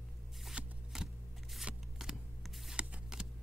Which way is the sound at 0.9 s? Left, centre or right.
Centre.